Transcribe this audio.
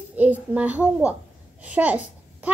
Is my homework. Search.